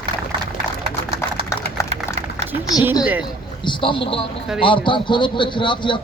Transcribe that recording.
Şimdi İstanbul'da artan konut ve kira fiyatları.